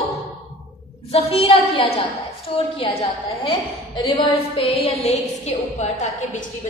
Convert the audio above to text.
ज़ख़ीरा किया जाता है, स्टोर किया जाता है रिवर्स पे या लेक्स के ऊपर, ताकि बिजली।